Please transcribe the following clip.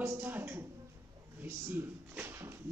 Kwesithathu, receive.